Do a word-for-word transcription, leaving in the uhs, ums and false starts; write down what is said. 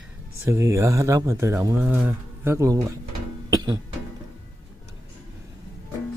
Sau khi gỡ hết ốc thì tự động nó rớt luôn các bạn.